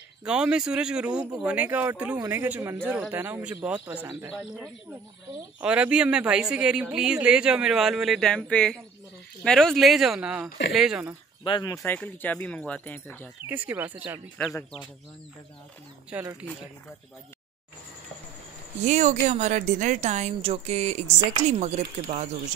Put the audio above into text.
गांव में सूरज गुरूब होने का और तुलू होने का जो मंजर होता है ना, वो मुझे बहुत पसंद है। और अभी अब मैं भाई से कह रही हूँ, प्लीज़ ले जाओ मेरे वाल वाले डैम पे। मैं रोज़ ले जाओ ना, ले जाओ ना। बस मोटरसाइकिल की चाबी मंगवाते हैं, फिर जाते हैं। किसके पास है चाबी? रज़ा के पास है। चलो ठीक है। ये हो गया हमारा डिनर टाइम, जो कि एग्जैक्टली मगरिब के बाद हो।